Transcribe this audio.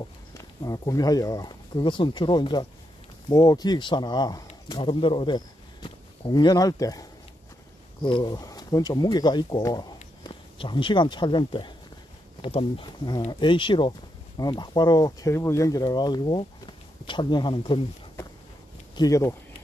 구매하여 그것은 주로 이제 모 기획사나 나름대로 어디 공연할 때 그건 좀 무게가 있고 장시간 촬영 때 어떤 AC로 막바로 케이블 연결해 가지고 촬영하는 그런 기계도.